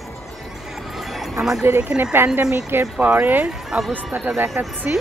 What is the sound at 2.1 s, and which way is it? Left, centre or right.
Speech, right.